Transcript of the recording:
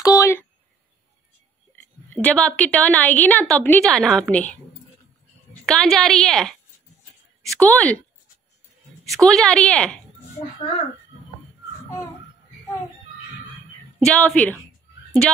School. जब आपकी turn आएगी ना तब नहीं जाना आपने। कहाँ जा रही है? स्कूल। स्कूल जा रही है? हाँ। जाओ फिर। जाओ।